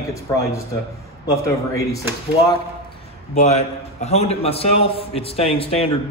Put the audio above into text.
It's probably just a leftover 86 block, but I honed it myself. It's staying standard.